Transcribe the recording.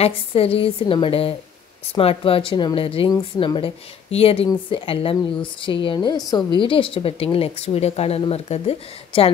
Accessories, നമ്മുടെ smart watch, നമ്മുടെ rings, നമ്മുടെ ഇയർ റിങ്സ് എല്ലാം യൂസ് ചെയ്യാണ്. സോ വീഡിയോ ഇഷ്ടപ്പെട്ടെങ്കിൽ നെക്സ്റ്റ് വീഡിയോ കാണാൻ മറക്കരുത്. ചാനൽ.